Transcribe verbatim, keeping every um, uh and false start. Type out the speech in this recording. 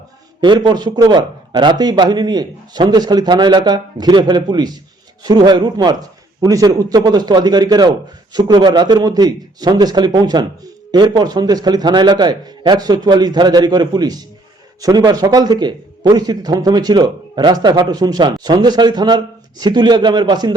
এরপর শুক্রবার রাতেই বাহিনী নিয়ে সন্দেশখালী থানা এলাকা ঘিরে ফেলে পুলিশ। শুরু হয় রুট মার্চ। পুলিশের উচ্চপদস্থ আধিকারিকেরাও শুক্রবার রাতের মধ্যেই সন্দেশখালী পৌঁছান। এরপর সন্দেশখালী থানা এলাকায় একশো চুয়াল্লিশ ধারা জারি করে পুলিশ। শনিবার সকাল থেকে পরিস্থিতি থমথমে ছিল, রাস্তাঘাটও শুনশান। সন্দেশখালী থানার সিতুলিয়া গ্রামের বাসিন্দা।